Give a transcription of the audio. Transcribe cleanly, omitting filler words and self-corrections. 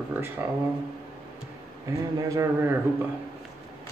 Reverse Holo. And there's our rare Hoopa.